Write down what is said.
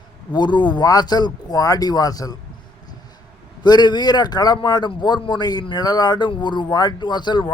ஒரு வாசல் வாடிவாசல். பெருவீர களமாடும் போர்முனையின் நிழலாடும் ஒரு வாசல்.